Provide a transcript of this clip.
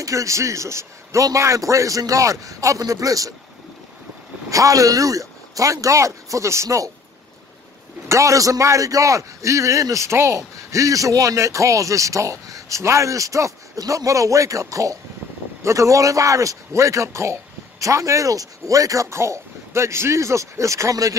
You, Jesus. Don't mind praising God up in the blizzard. Hallelujah. Thank God for the snow. God is a mighty God, even in the storm. He's the one that caused the storm. So a lot of this stuff is nothing but a wake-up call. The coronavirus, wake-up call. Tornadoes, wake-up call. That Jesus is coming again.